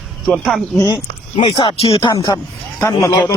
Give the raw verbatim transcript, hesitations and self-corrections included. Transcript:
ส่วนท่านนี้ไม่ทราบชื่อท่านครับ ท่านมาขอ